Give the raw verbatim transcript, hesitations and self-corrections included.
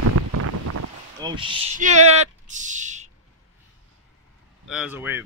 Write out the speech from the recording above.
Oh shit! There's a wave.